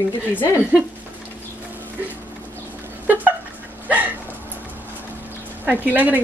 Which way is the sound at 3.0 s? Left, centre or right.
Right.